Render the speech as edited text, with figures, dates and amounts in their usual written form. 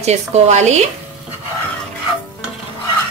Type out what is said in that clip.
చేసుకోవాలి.